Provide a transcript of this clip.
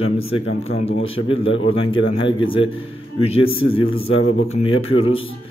Instagram kanalından ulaşabilirler. Oradan gelen herkese ücretsiz yıldızname bakımı yapıyoruz.